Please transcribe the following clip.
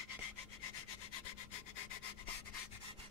(no speech)